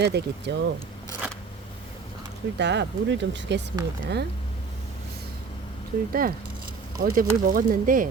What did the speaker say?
되겠죠. 둘 다 물을 좀 주겠습니다. 둘 다 어제 물 먹었는데.